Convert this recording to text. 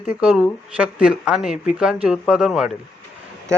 करू शकतील आणि पिकांचे उत्पादन वाढेल.